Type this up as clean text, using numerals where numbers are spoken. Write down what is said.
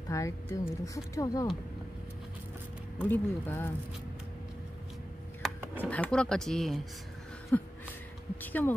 발등 이렇게 훅 튀어서 올리브유가 발가락까지 튀겨 먹.